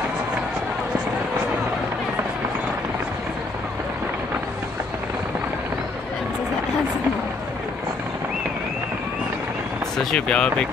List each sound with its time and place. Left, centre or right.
9.9 s speech: centre